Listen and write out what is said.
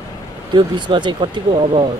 त्यो बिचमा चाहिँ कतिको अब।